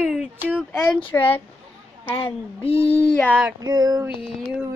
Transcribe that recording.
YouTube and Thread and be a you.